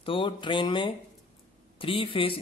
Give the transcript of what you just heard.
तो ट्रेन में 3 फेज।